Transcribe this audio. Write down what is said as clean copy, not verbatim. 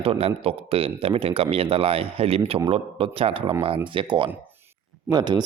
โทษนั้นตกตื่น แต่ไม่ถึงกับมีอันตรายให้ลิ้มชมรสชาติทรมานเสียก่อน เมื่อถึง